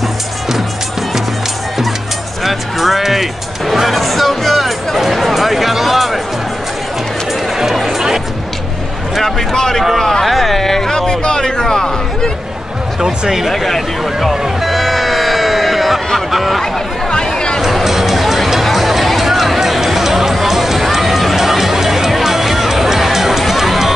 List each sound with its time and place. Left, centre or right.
2.4 s music: centre
7.5 s music: centre
9.2 s a sound: centre
10.2 s a sound: centre
13.0 s speech: centre
13.5 s speech: centre
14.3 s speech: centre
14.7 s music: centre
16.3 s speech: centre
17.6 s music: centre